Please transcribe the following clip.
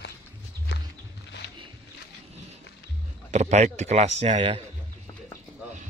Terbaik di kelasnya ya.